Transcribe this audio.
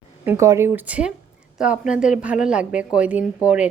গড়ে উঠছে। তো আপনাদের ভালো লাগবে কয়দিন পরে।